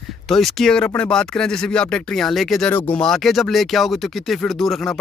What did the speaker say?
तो इसकी अगर अपने बात करें, जैसे भी आप ट्रैक्टर यहाँ लेके जा रहे हो, घुमा के जब लेके आओगे तो कितने फीट दूर रखना?